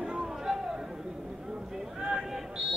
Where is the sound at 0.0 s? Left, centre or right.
Centre.